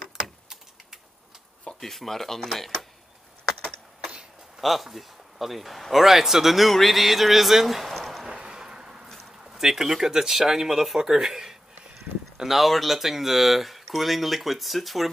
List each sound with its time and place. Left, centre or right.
1.8 s speech: centre
3.4 s computer keyboard: centre
4.6 s speech: centre
8.3 s a sound: centre
9.0 s a sound: centre
9.6 s speech: centre